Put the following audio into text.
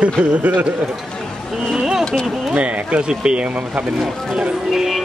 แหมเกิน10 ปีมันทำเป็น